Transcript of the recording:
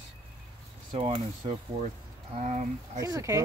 So on and so forth. I Seems okay.